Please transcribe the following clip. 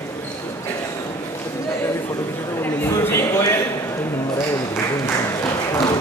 Surabhi Goyal.